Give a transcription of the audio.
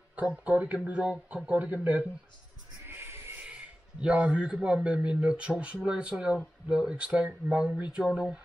Kom godt igennem nytår, kom godt igennem natten. Jeg har hygget mig med min togsimulator. Jeg har lavet ekstremt mange videoer nu.